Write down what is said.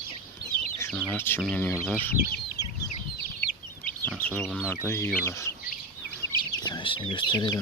Şunlar çimleniyorlar. Ondan sonra bunlar da yiyorlar. Bir tanesini gösterelim.